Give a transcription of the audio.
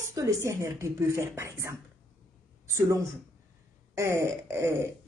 Que le CNRD peut faire, par exemple, selon vous?